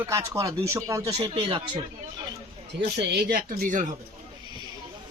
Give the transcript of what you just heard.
কাজ করা 250-এ পেয়ে যাচ্ছেন, ঠিক আছে? এই যে একটা ডিজাইন হবে।